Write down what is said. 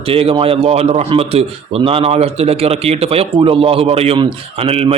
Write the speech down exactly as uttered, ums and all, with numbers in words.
പ്രത്യേകമായ അള്ളാഹുവിന്റെ റഹ്മത്ത് ഒന്നാം ആകാശത്തിലേക്ക് ഇറക്കിയിട്ട് ഫയഖൂലു, അള്ളാഹു പറയും, അനൽ.